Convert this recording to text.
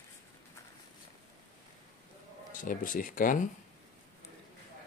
Saya bersihkan.